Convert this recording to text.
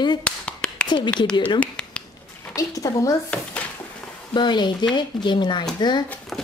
Tebrik ediyorum. İlk kitabımız böyleydi. Gemini'ydi.